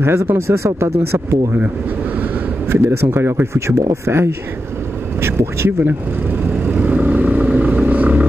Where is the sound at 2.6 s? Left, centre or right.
Right.